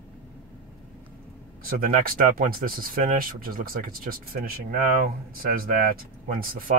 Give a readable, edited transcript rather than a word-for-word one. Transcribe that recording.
So the next step, once this is finished, which looks like it's just finishing now, it says that once the